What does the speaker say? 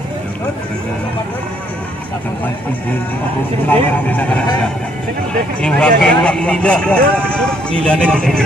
Akan mancing di Desa Karangsedang. Iwake iwak nila, nilane gede.